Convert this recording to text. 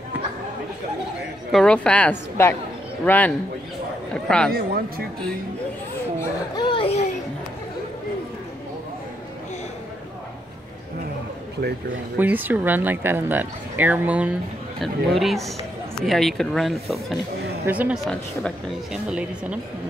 Go real fast. Back. Run. Across. Yeah, 1, 2, 3, 4. Played your own risk. We used to run like that in that Air Moon at Moody's. See how you could run? It felt funny. There's a massage chair back there. You see them? The ladies in them?